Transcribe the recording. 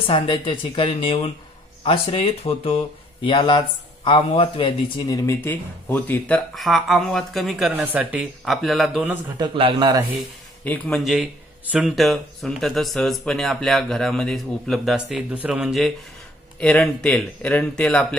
सांध्याच्या ठिकाणी नेऊन आश्रयित होतो. यालाच आमवात व्याधीची निर्मिती होती. तर हा आमवात कमी करण्यासाठी आपल्याला दोनच घटक लागणार आहे. एक म्हणजे सुंठ. सुंठ तर सहजपणे आपल्या घरामध्ये उपलब्ध असते. दुसरं म्हणजे एरंड तेल. एरंड तेल आपल्या